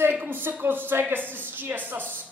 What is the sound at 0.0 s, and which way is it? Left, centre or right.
A woman's voice, right.